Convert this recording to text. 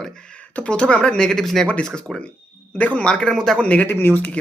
তো প্রথমে আমরা নেগেটিভস নিয়ে একবার ডিসকাস করে নিই। দেখুন, মার্কেটের মধ্যে এখন নেগেটিভ নিউজ কী কী।